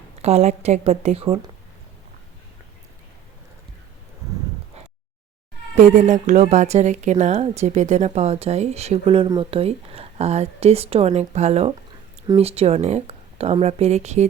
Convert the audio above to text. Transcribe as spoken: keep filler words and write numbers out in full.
কালারটা একবার দেখুন। বেদেনাগুলো বাজারে কেনা যে বেদেনা পাওয়া যায় সেগুলোর মতোই, আর টেস্টও অনেক ভালো, মিষ্টি অনেক। তো আমরা পেরে খেয়ে।